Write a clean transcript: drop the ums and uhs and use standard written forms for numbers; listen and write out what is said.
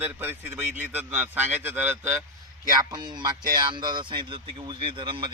जर परिस्थिती बघितली तर सांगायचं झालं तर की आपण मागच्या अंदाजात सांगितलं होतं की उजनी धरणमध्ये.